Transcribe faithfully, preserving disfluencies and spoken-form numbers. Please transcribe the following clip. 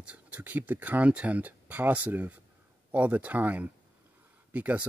To keep the content positive all the time, because